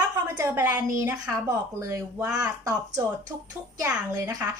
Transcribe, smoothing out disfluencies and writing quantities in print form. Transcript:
พอมาเจอแบรนด์นี้นะคะ บอกเลยว่าตอบโจทย์ทุกๆอย่างเลยนะคะ